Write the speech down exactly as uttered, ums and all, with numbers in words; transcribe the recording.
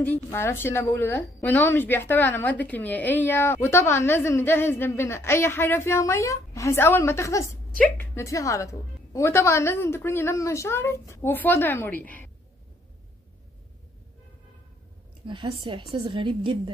معرفش اللي أنا بقوله ده، وان هو مش بيحتوي على مواد كيميائية. وطبعا لازم نجهز جنبنا اي حاجة فيها مية بحيث أول ما تخلص تشيك نطفيها على طول. وطبعا لازم تكوني لما شعرك وفي وضع مريح. أنا حاسه إحساس غريب جدا.